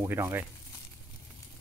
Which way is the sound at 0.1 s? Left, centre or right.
Right.